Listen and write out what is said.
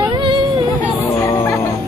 Oh.